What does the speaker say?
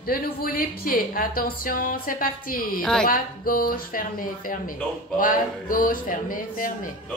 De nouveau les pieds. Attention, c'est parti. Droite, gauche, fermé, fermé. Droite, gauche, fermé, fermé.